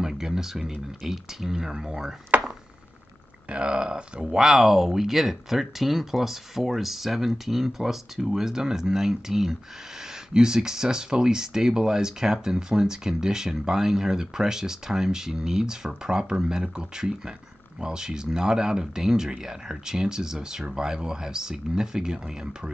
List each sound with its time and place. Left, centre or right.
0.0 s speech: centre
3.4 s speech: right
4.5 s speech: centre